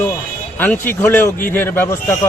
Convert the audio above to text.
আংশিক হলেও গৃহের ব্যবস্থা করা।